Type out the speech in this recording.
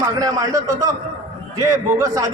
मागण्या मांडत होतो. जे बोगस.